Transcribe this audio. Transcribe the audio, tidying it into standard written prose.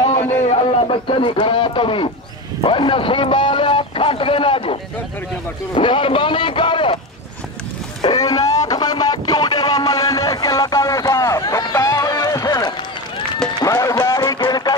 نے اللہ ٻچاں دی خیرات ہووی۔ اوئے نصیب والیا کھٹ ڳئے اڄ۔ مہربانی کر۔ اے نہ آکھ میں کیوں ݙیواں، ملے ݙیکھ کے لڳا ویساں۔ بھگتا ہوئی ویسن۔ میں اجاڑی گھن کر